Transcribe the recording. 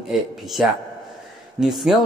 Eh phi shah. Ngi sngew.